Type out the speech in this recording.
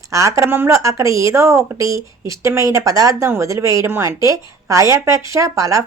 ఆ క్రమంలో అక్కడ ఏదో ఒకటి ఇష్టమైన పదార్థం వదిలివేయడము అంటే కాయాపేక్ష.